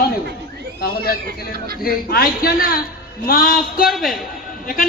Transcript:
নেব। তাহলে আজ বিকেলের মধ্যেই। আজ্ঞা না, মাফ করবেন, এখানে।